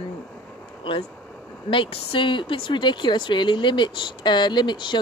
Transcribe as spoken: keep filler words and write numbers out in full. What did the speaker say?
Make soup. It's ridiculous, really. Limit, uh, limit sugar.